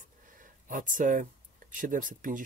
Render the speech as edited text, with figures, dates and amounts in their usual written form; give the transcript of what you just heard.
AC 750.